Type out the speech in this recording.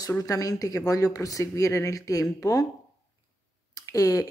Assolutamente che voglio proseguire nel tempo e